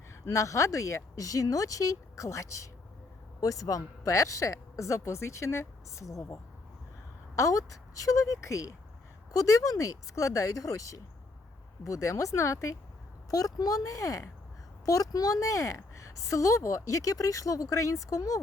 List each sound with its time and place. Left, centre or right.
0.3 s speech: left
7.3 s speech: left
13.3 s speech: left
14.8 s speech: left